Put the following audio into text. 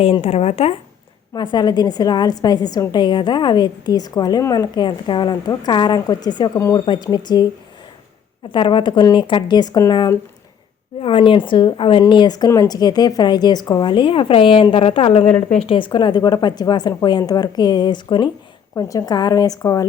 అయిన తర్వాత మసాలా దినుసులు, ఆల్ స్పైసెస్ ఉంటాయి కదా, అవి తీసుకోవాలి. మనకి ఎంత కావాలంత. కారానికి వచ్చేసి ఒక 3 పచ్చిమిర్చి, తర్వాత కొన్ని కట్ చేసుకున్న ఆనియన్స్ అవన్నీ వేసుకొని మంచిగా అయితే ఫ్రై చేసుకోవాలి. ఆ ఫ్రై అయిన తర్వాత అల్లం వెల్లుల్లి పేస్ట్ వేసుకొని అది కూడా పచ్చి వాసన పోయేంత వరకు వేసుకొని కొంచెం కారం వేసుకోవాలి.